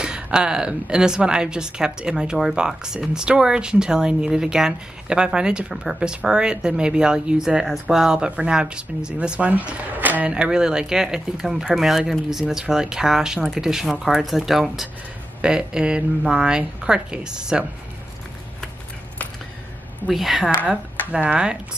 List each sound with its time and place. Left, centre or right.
0.0 s speech: centre
9.5 s speech: right
10.3 s speech: centre
20.1 s a woman's voice: centre
20.5 s speech: right